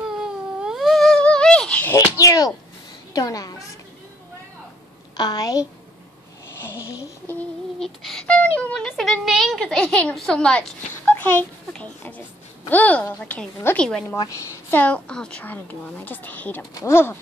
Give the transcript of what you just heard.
I hate you! Don't ask. I hate. I don't even want to say the name because I hate him so much. Okay, I just, ugh, I can't even look at you anymore. So, I'll try to do them. I just hate them. Ugh.